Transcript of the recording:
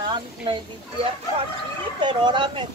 Me divierto aquí, pero ahora me